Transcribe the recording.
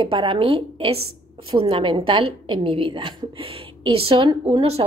Para mí es fundamental en mi vida y son unos